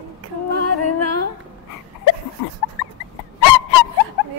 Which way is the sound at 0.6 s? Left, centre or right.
Left.